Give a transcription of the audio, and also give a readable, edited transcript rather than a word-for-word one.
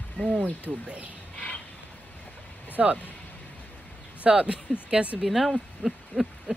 Muito bem. Sobe. Sobe. Quer subir, não?